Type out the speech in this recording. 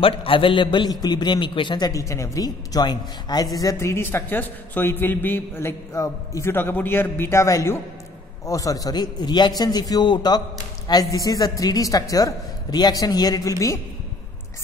But available equilibrium equations at each and every joint. As this is a 3D structures, so it will be like if you talk about your beta value, oh sorry, reactions, if you talk as this is a 3D structure, reaction here it will be